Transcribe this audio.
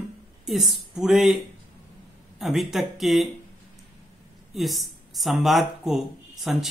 इस पूरे अभी तक के इस संवाद को संक्षिप्त।